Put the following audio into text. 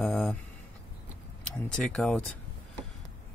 And take out.